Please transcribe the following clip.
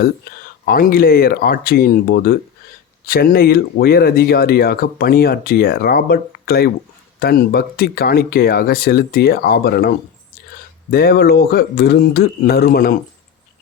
ஆங்கிலேயர் ஆட்சியின் போது சென்னையில் உயரதிகாரியாக பணியாற்றிய ராபர்ட் கிளைவ் தன் பக்தி காணிக்கையாக செலுத்திய ஆபரணம். தேவலோக விருந்து நறுமணம்.